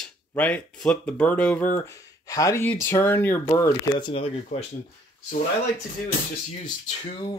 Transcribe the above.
Right? Flip the bird over. How do you turn your bird? Okay, that's another good question. So what I like to do is just use two